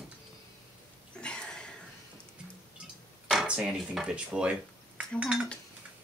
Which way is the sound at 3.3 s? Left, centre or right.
Centre.